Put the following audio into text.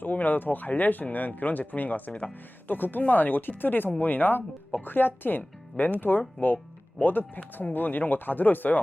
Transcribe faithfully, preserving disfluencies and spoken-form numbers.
조금이라도 더 관리할 수 있는 그런 제품인 것 같습니다. 또 그뿐만 아니고 티트리 성분이나 뭐 크레아틴, 멘톨, 뭐 머드팩 성분 이런 거 다 들어있어요.